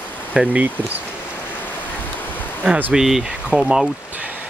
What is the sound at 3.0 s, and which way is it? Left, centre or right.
Speech, centre.